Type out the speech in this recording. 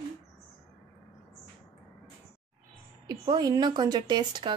இப்போது இன்னும் கொஞ்சம் டேஸ்ட்காக.